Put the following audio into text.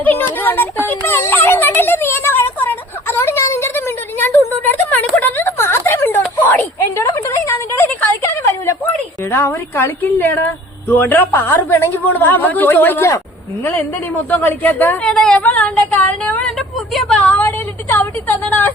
പിന്നെ ഇപ്പൊ എല്ലാരും കണ്ടില്ലേ നീ എന്നെ വഴക്കുറയണം. അതോട് ഞാൻ നിന്റെ അടുത്ത് മിണ്ടൂല. ഞാൻ ടുണ്ടൂന്റെ അടുത്ത് മണിക്കൂട്ടന്റെ അടുത്ത് മാത്രമേ മിണ്ടുള്ളൂ. പോടി. എന്നോട് മിണ്ടത് ഞാൻ നിന്റെ ഇനി കളിക്കാനും വരൂല. പോടി. എടാ, അവര് കളിക്കില്ലേടാ. തോണ്ടടാ, പാറ് പിണങ്ങി പോണ്. വാ, നമുക്ക് ചോദിക്കാം. നിങ്ങൾ എന്തടി മൊത്തം കളിക്കാത്ത? എടാ, എവളാണ്ട കാരണം. എവളെന്റെ പുതിയ പാവാടയിലിട്ട് ചവിട്ടി തന്നടാ.